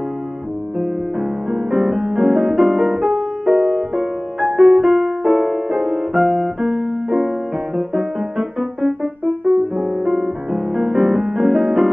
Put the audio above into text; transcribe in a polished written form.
(no speech)